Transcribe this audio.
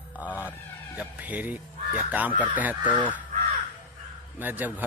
और जब फेरी या काम करते हैं तो मैं जब घर।